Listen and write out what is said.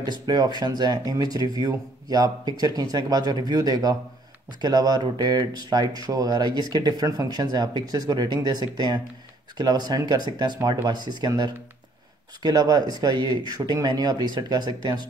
Display options हैं, image review या आप पिक्चर खींचने के बाद जो रिव्यू देगा, उसके अलावा rotate, slide show वगैरह, ये इसके डिफरेंट फंक्शंस हैं। आप पिक्चर्स को रेटिंग दे सकते हैं, इसके अलावा सेंड कर सकते हैं स्मार्ट डिवाइसेस के अंदर। उसके अलावा इसका ये शूटिंग मेन्यू आप रीसेट कर सकते हैं।